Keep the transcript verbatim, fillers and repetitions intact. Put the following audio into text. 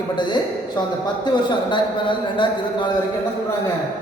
பட்டது. ஸோ அந்த பத்து வருஷம் ரெண்டாயிரத்தி பதினாலு ரெண்டாயிரத்தி இருபத்தி நாலு வரைக்கும் என்ன சொல்கிறாங்க?